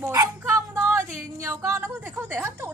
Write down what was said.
Bổ sung không thôi thì nhiều con nó không thể hấp thụ.